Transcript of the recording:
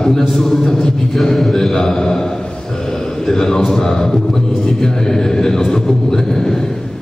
Un'assurdità tipica della nostra urbanistica e del nostro comune.